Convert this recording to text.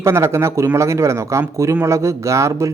ഇപ്പോൾ നടക്കുന്ന കുരുമുളകിന്റെ വില നോക്കാം. കുരുമുളക് ഗാർബിൾഡ്.